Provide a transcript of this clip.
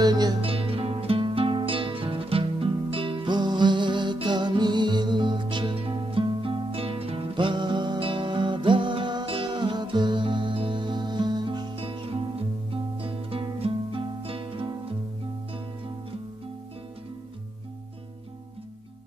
Poeta milczy, pada deszcz.